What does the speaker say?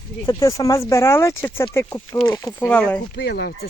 Це ти сама збирала чи це ти купувала? Я купила це.